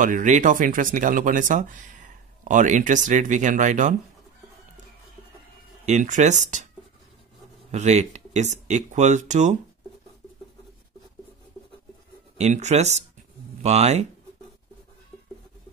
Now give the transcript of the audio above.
Rate of interest निकाल्नु पर्नेछ, or interest rate we can write down. Interest rate is equal to interest by